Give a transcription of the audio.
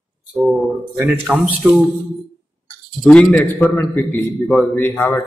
So when it comes to doing the experiment quickly, because we have a